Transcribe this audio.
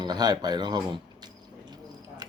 ก็ถ่ายไปแล้วครับผม